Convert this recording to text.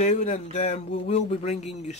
Soon, and we will be bringing you